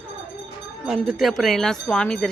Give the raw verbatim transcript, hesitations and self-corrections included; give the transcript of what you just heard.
வந்துட்டு அப்புறம் எல்லாம் சுவாமி தரிசனம்.